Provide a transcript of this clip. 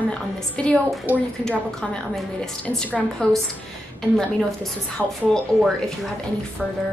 On this video, or you can drop a comment on my latest Instagram post and let me know if this was helpful or if you have any further